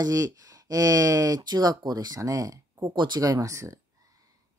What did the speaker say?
じ、中学校でしたね。高校違います。